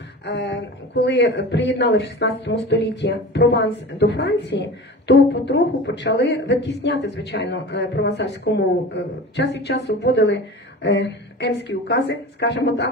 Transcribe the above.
Коли приєднали в 16 столітті Прованс до Франції, то потроху почали витісняти, звичайно, провансальську мову. Час від часу вводили емські укази, скажімо так.